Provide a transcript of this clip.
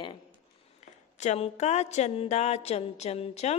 चमका चंदा चम चम चम।